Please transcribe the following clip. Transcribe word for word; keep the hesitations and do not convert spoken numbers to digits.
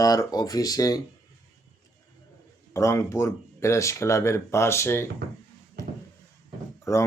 অফিসে, রংপুর প্রেস ক্লাবের পাশে। রং।